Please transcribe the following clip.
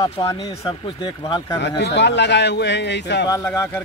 पानी सब कुछ देखभाल कर रहे हैं, तिरपाल लगाए हुए हैं, यही सब तिरपाल लगा कर।